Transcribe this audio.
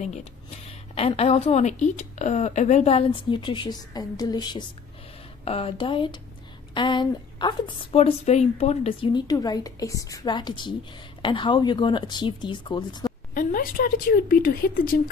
It. And I also want to eat a well-balanced, nutritious and delicious diet. And after this, what is very important is you need to write a strategy and how you're going to achieve these goals. And my strategy would be to hit the gym.